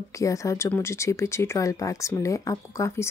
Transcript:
किया था जब मुझे 6 पे 6 ट्रायल पैक्स मिले। आपको काफ़ी।